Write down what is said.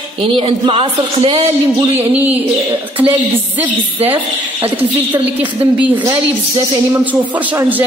يعني عند معاصر قلال اللي نقولوا يعني قلال بزاف بزاف. هذاك الفلتر اللي كيخدم به غالي بزاف، يعني ما متوفرش عند.